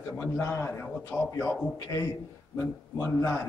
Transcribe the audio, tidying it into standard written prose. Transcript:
Man lærer av å tape, ja, ok, men man lærer.